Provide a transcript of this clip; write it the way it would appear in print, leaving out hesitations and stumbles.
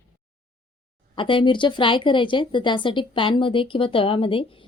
आता या मिरच्या फ्राय करायच्या, तर त्यासाठी पॅनमध्ये किंवा तव्यामध्ये.